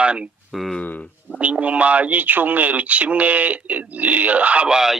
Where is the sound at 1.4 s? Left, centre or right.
Right.